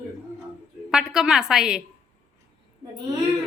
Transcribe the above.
పట్టుకోమా Sai.